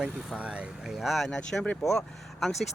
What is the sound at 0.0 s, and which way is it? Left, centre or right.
Speech, centre.